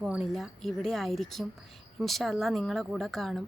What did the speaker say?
പോണില്ല, ഇവിടെ ആയിരിക്കും. ഇൻഷാ അല്ലാ നിങ്ങളെ കൂടെ കാണും.